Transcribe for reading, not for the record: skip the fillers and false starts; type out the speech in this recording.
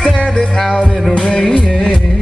Standing out in the rain.